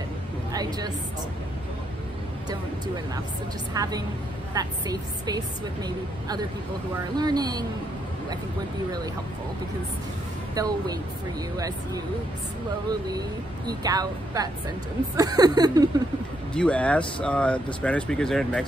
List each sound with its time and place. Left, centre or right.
0.5 s a woman's voice: centre
3.7 s a woman's voice: centre
10.5 s a woman's voice: centre
13.7 s a woman's voice: centre
16.5 s speech: centre